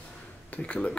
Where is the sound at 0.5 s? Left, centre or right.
Left.